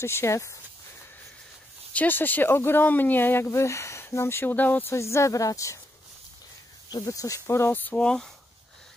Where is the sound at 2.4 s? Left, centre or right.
Left.